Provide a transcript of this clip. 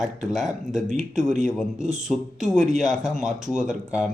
ஆக்டில் இந்த வீட்டு வரியை வந்து சொத்து வரியாக மாற்றுவதற்கான.